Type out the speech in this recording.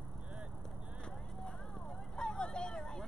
Good, good. I almost ate it right.